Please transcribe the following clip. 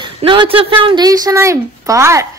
No, it's a foundation I bought.